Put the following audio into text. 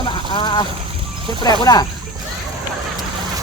Siyempre ako na.